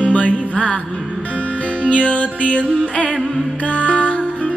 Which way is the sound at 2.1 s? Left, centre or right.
Left.